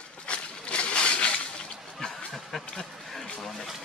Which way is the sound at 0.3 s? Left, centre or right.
Left.